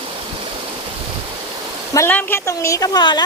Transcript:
มันเริ่มแค่ตรงนี้ก็พอแล้ว